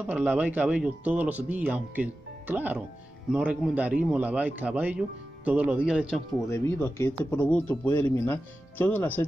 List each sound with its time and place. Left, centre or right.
0.0 s speech: centre
6.5 s speech: centre